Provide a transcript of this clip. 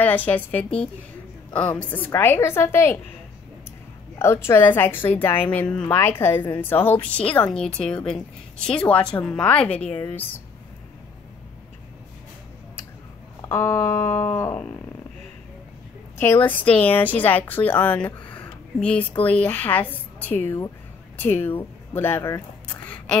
That she has 50 subscribers, I think. Ultra, that's actually Diamond, my cousin. So I hope she's on YouTube and she's watching my videos. Kayla Stan, she's actually on Musical.ly, has to whatever. And